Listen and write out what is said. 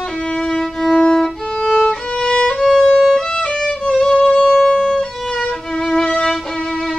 (no speech)